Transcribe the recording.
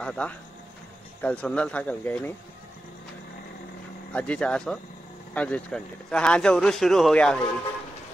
था कल सुंदर था, कल गए नहीं, आज ही चाहे सो आज कंटिन्यू। तो हाँ से उर्स शुरू हो गया भाई।